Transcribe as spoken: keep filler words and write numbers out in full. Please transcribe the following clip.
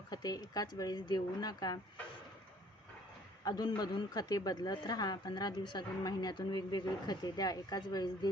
खते एकाच वेळेस देऊ नका. अधूनमधून खते बदलत राहा. पंधरा दिवसातून, महिन्यातून वेगवेगळी खते द्या. एकाच वेळेस.